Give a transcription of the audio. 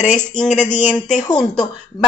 Tres ingredientes juntos.